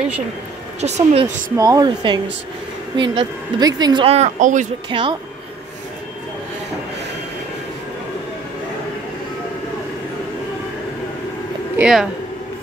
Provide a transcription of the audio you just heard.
Just some of the smaller things. I mean, the big things aren't always what count. Yeah.